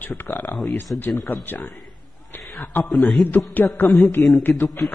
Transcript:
छुटकारा हो, ये सज्जन कब जाएं। अपना ही दुख क्या कम है कि इनके दुख की।